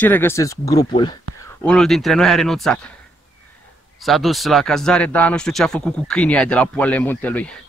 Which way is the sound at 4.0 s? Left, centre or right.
Centre.